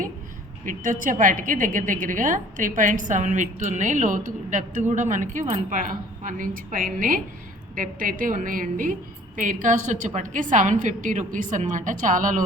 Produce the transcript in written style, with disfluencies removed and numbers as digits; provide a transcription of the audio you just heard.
Width వచ్చేపాటికి దగ్గర దగ్గరగా 3.7 విడ్త్ ఉన్నాయి. లోతు డెప్త్ కూడా మనకి 1 ఇంచ్ పైనే డెప్త్ అయితే ఉన్నాయండి. పెయిర్ కాస్ట్ వచ్చేపాటికి 750 రూపీస్ అనమాట. చాలా లో.